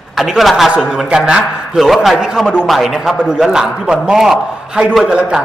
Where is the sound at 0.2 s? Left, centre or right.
Centre.